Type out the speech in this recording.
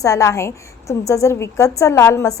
मसाला आहे. तुमचा जर विकतचा लाल मसाला.